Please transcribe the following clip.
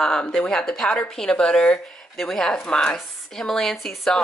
Then we have the powdered peanut butter. Then we have my Himalayan sea salt.